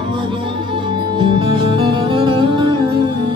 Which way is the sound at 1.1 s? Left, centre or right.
Centre.